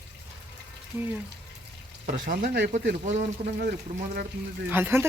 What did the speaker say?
ప్రశాంతంగా అయిపోతే వెళ్ళిపోదాం అనుకున్నాం కదా, ఇప్పుడు మొదలెడుతుంది ఇది. అదంతా.